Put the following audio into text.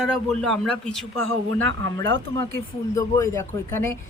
বললো আমরা পিছুপা হব না, আমরাও তোমাকে ফুল দেবো। এই দেখো এখানে।